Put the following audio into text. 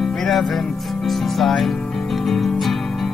Wie der Wind zu sein.